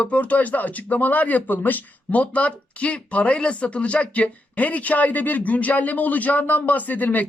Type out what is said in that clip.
Röportajda açıklamalar yapılmış. Modlar ki parayla satılacak ki her 2 ayda bir güncelleme olacağından bahsedilmekte.